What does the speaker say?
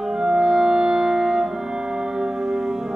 (no speech)